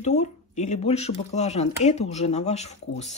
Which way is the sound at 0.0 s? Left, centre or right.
Centre.